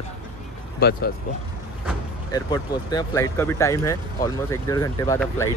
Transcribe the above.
बस बस को एयरपोर्ट पहुंचते हैं। फ्लाइट का भी टाइम है, ऑलमोस्ट 1-1.5 घंटे बाद अब फ्लाइट।